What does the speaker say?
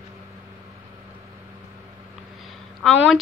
I want